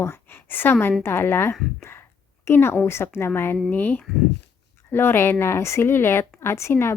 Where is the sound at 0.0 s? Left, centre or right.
Left.